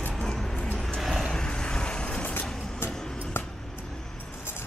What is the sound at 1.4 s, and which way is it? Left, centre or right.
Vehicle, centre.